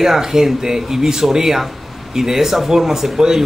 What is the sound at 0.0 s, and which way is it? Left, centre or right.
A man's voice, centre.